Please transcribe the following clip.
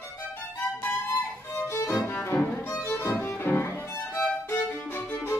(no speech)